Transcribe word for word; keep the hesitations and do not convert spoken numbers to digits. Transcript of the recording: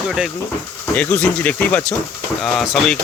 এটা এগুলো একুশ ইঞ্চি দেখতেই পাচ্ছ, সবই।